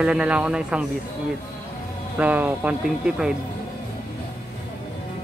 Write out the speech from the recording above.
Dala na lang ako ng isang biscuit. So, konting tipid.